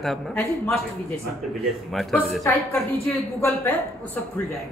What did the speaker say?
था अपना? है जी, मास्टर विजय सिंह। बस टाइप कर दीजिए गूगल पे, वो सब खुल जाएगा।